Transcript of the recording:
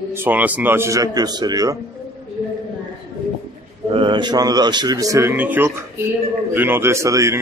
Sonrasında açacak gösteriyor. Şu anda da aşırı bir serinlik yok. Dün Odessa'da 20.